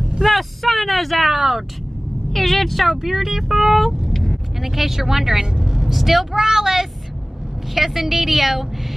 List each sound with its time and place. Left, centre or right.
0.2 s vehicle: centre
1.3 s speech: centre
2.3 s speech: centre
4.1 s vehicle: centre
4.6 s speech: centre